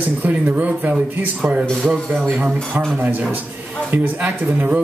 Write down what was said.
Including the Rogue Valley Peace Choir, the Rogue Valley Harmonizers. He was active in the Rogue